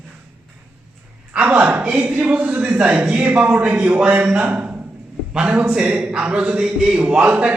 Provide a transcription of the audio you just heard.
আবার এই ত্রিভুজে যদি যাই গিয়ে বাহুটা গিয়ে OM না, মানে হচ্ছে আমরা যদি এই ওয়ালটাকে।